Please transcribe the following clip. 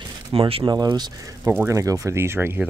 marshmallows, but we're going to go for these right here.